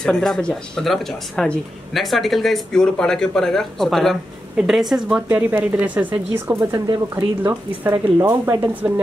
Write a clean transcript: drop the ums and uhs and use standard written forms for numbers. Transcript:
1550। 1550। हाँ जी। Next article guys pure Uppada के ऊपर आएगा। उपाड़ा। ये ड्रेसेस बहुत प्यारी प्यारी ड्रेसेस है, जिसको पसंद है वो खरीद लो। इस तरह के लॉन्ग पैटर्न्स बनने।